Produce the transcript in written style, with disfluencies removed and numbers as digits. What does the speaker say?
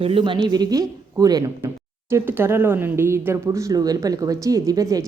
పెళ్ళుమని విరిగి కూలెను. చెట్టు తొర్రలో నుండి ఇద్దరు పురుషులు వెలుపలికి వచ్చి దివ్యతేజ.